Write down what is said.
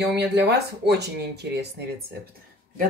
У меня для вас очень интересный рецепт.